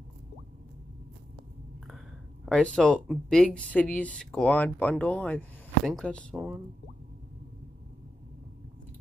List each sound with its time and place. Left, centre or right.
2.4 s speech: centre
6.3 s speech: centre